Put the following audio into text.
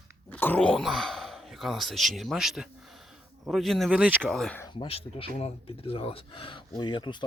Крона. Яка насиченість, бачите? Вроді невеличка, але бачите, то, що вона підрізалась. Ой, я тут став.